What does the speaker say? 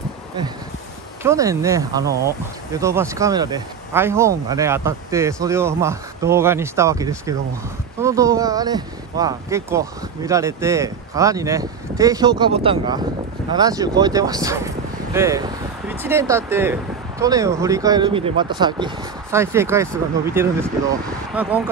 去年ね、ヨドバシカメラで iPhone がね、当たって、それをまあ動画にしたわけですけども、その動画がね、まあ結構見られて、かなりね、低評価ボタンが70超えてました。で、1年経って、去年を振り返る意味でまた最近再生回数が伸びてるんですけど、まあ、今回